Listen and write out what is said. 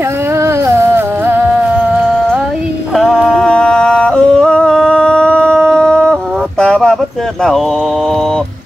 Ta ꞌva báu ꞌchư nảu,